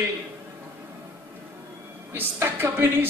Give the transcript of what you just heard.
Qui stacca benissimo.